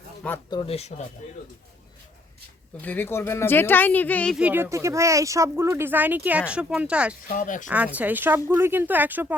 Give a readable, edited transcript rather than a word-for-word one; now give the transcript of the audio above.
মাত্র 150 টাকা। তো দেরি করবেন না। যেটাই নিবে এই ভিডিও থেকে ভাইয়া, এই সবগুলো ডিজাইনই কি 150? সব 150। আচ্ছা, এই সবগুলোই কিন্তু 150।